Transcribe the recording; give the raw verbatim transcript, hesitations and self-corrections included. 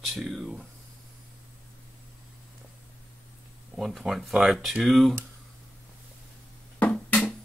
To one point five two.